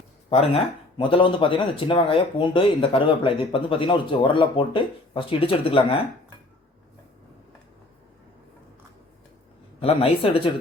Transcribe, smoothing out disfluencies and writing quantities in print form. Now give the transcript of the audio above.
பாருங்கள், முதல்ல வந்து பார்த்தீங்கன்னா இந்த சின்ன வெங்காயம், பூண்டு, இந்த கருவேப்பிலை இது வந்து பார்த்தீங்கன்னா ஒரு உரலில் போட்டு ஃபஸ்ட்டு இடிச்சு எடுத்துக்கலாங்க. நல்லா நைஸாக இடிச்சு.